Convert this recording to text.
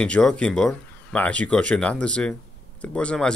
اینجا که این بار مرچی کارچه نندازه. بازم از.